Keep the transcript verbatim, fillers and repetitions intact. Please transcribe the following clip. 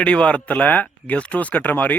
அடிவாரத்தில் guest house கட்டுற மாதிரி.